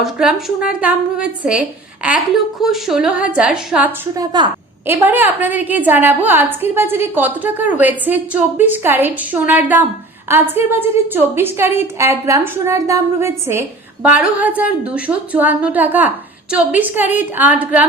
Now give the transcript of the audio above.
10 গ্রাম সোনার দাম রয়েছে 1,16,700 টাকা। এবারে আপনাদেরকে জানাবো আজকের বাজারে কত টাকা রয়েছে 24 ক্যারেট সোনার দাম। আজকের বাজারে 24 ক্যারেট 1 গ্রাম সোনার দাম রয়েছে 12,254 টাকা। 24 ক্যারেট 8 গ্রাম।